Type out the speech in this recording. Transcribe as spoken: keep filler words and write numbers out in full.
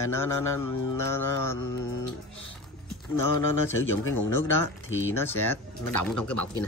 Nó nó nó nó nó nó, nó, nó sử dụng cái nguồn nước đó thì nó sẽ nó động trong cái bọc như nè.